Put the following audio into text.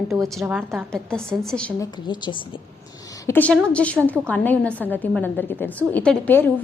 అంటూ వచ్చిన వార్త పెద్ద సెన్సేషన్ని క్రియేట్ చేసింది. ఇక షణ్ముఖ్ జశ్వంత్కి ఒక అన్నయ్య ఉన్న సంగతి మనందరికీ తెలుసు. ఇతడి పేరు